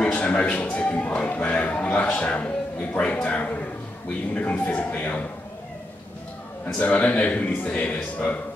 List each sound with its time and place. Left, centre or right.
0.0 s speech: left
6.6 s speech: left